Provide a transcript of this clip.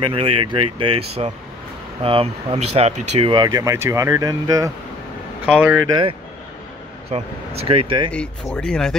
Been really a great day, so I'm just happy to get my 200 and call her a day. So it's a great day. 8:40, and I think.